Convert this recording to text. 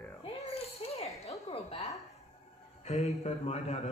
Hair is hair. It'll grow back. Hey, fed my dad.